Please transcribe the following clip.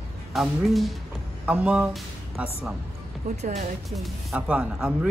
Amrin Amal Aslam. Wote wa kiume. Hapana, Amrin.